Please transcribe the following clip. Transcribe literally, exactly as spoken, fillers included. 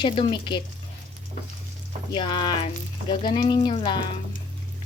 Siya dumikit. Yan. Gaganunin nyo lang.